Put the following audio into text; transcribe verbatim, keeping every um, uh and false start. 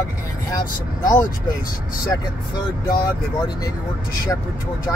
And have some knowledge base. Second, third dog, they've already maybe worked a shepherd towards.